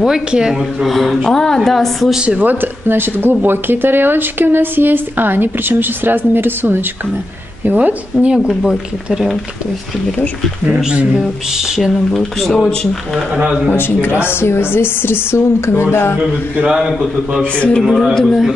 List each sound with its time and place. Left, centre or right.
0.0 s speech: centre
0.8 s speech: centre
2.1 s speech: right
2.4 s speech: right
7.6 s a woman's voice: right
8.6 s speech: centre
11.1 s speech: centre
12.1 s speech: centre
13.7 s speech: left
17.6 s speech: left
18.1 s speech: centre